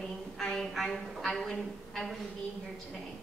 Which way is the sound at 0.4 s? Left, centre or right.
Centre.